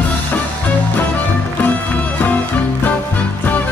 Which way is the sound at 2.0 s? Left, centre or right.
Left.